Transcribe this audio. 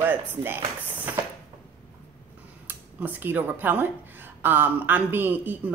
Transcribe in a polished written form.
What's next? Mosquito repellent. I'm being eaten